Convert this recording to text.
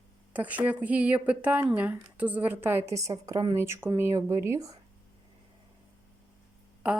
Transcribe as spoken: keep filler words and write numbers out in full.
Так що, як є питання, то звертайтеся в крамничку «Мій оберіг».